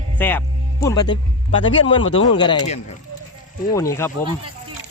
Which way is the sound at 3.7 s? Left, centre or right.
Centre.